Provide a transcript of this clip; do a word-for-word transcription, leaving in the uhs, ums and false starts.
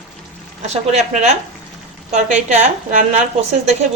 আশা করি আপনারা তরকারিটা রান্নার প্রসেস দেখে।